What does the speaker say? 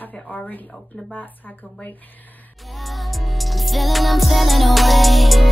I had already opened the box. I couldn't wait. Yeah, I'm feeling away.